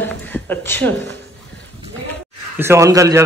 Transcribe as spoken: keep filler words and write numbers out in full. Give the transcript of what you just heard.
अच्छा, इसे ऑन कर लिया।